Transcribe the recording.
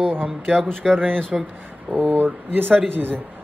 हम क्या कुछ कर रहे हैं इस वक्त और ये सारी चीज़ें।